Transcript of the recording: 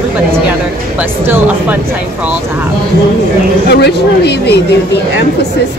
Everybody together, but still a fun time for all to have. Originally, the emphasis